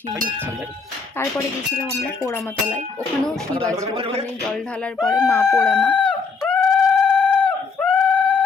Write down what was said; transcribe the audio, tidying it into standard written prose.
ভিড় ছিল। তারপরে গেছিলাম আমরা পোড়ামাতলায়, ওখানেও শিব আছে। ওখানে জল ঢালার পরে মা পোড়ামা।